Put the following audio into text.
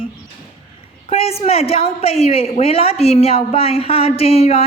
ခရစ်စမတ်ကျောင်းပိတ်၍ဝေလပြည်မြောက်ပိုင်းဟာတင်ရွာ။